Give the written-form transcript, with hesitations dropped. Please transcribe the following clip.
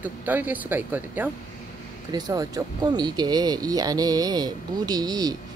떨길 수가 있거든요. 그래서 조금 이게 이 안에 물이